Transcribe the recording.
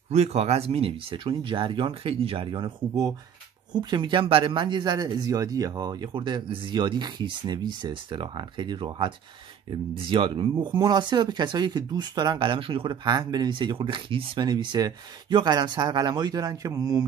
روی کاغذ می‌نویسه، چون این جریان خیلی جریان خوب و خوب که می‌گم برای من یه ذره زیادیه ها، یه خورده زیادی خیس نویسه اصطلاحا، خیلی راحت زیاد مناسبه به کسایی که دوست دارن قلمشون یه خورده پهن بنویسه، یه خورده خیس بنویسه، یا قلم سرقلمایی دارن که.